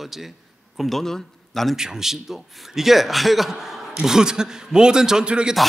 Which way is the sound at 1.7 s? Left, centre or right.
Centre.